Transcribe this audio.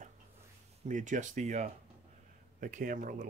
Let me adjust the camera a little.